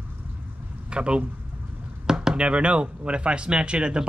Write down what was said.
Kaboom. You never know. What if I smash it at the